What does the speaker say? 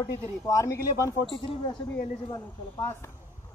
43। तो आर्मी के लिए 143 वैसे भी एलिजिबल है। चलो पास।